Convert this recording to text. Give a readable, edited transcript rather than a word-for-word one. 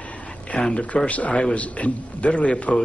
And of course, I was bitterly opposed.